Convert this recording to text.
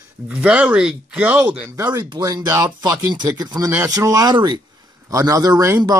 Very golden, very blinged out fucking ticket from the National Lottery. Another rainbow.